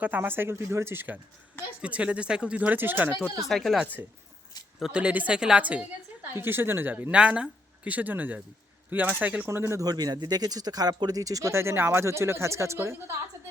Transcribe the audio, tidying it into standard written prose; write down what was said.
কথা, আমার সাইকেল তুই ধরেছিস কেন? তুই ছেলেদের সাইকেল তুই ধরেছিস কেন? তোর তো সাইকেল আছে, তোর তো লেডিস সাইকেল আছে, তুই কিসের জন্য যাবি? না না, কিসের জন্য যাবি? তুই আমার সাইকেল কোনোদিনও ধরবি না। তুই দেখেছিস তো খারাপ করে দিয়েছিস, কোথায় জানি আওয়াজ হচ্ছিলো খ্যাচ খ্যাচ করে।